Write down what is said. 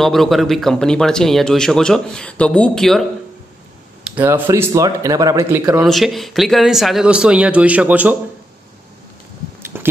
Broker બી company પણ છે, અહીંયા જોઈ શકો છો. તો book your free slot, એના પર આપણે ક્લિક કરવાનું છે. ક્લિક કરવાની સાથે દોસ્તો, અહીંયા જોઈ શકો છો.